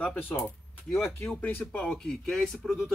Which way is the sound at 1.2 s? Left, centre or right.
Left.